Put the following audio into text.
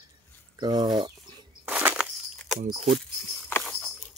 ก็ มังคุด